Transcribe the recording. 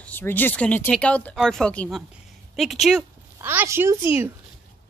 So we're just gonna take out our Pokemon. Pikachu, I choose you.